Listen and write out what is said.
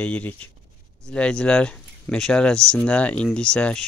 Yeyirik. İzləyicilər, meşə ərazisində indi isə.